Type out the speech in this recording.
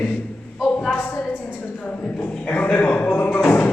ও, প্লাসটা চেঞ্জ করতে হবে। এখন দেখো, প্রথম কথা।